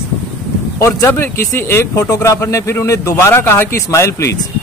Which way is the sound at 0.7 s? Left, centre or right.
Left.